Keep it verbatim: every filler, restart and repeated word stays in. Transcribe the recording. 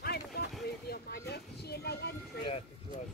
I haven't got Ruby on my list. Is she a late entry? Yeah, I think she was.